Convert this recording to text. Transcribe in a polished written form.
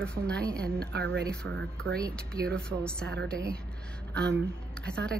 Wonderful night and are ready for a great, beautiful Saturday. I thought I'd